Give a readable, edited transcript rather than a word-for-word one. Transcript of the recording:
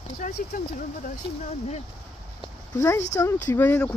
부산시청 주변보다 훨씬 나았네. 부산시청 주변에도.